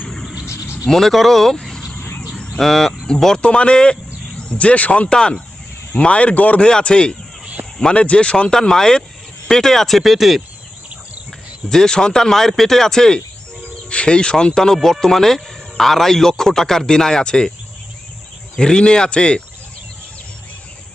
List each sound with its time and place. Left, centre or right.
0.4 s a sound: left
0.9 s speech: centre
2.6 s a man's voice: centre; by 6.7 s left
6.7 s a man's voice: centre
7.6 s a sound: right
7.9 s a man's voice: left; by 10.4 s centre
11.7 s a man's voice: centre
18.6 s a man's voice: centre